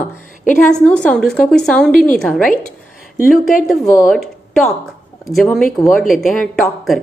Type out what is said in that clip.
It has no sound, उसका कोई sound ही नहीं था, right. Look at the word talk. जब हम एक वर्ड लेते हैं टॉक करके।